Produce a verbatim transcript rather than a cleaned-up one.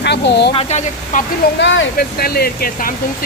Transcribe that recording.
ครับผมอาจารย์จะปรับขึ้นลงได้เป็นสแตนเลสเกรดสามศูนย์